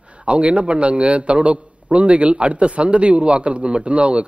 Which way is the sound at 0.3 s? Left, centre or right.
Right.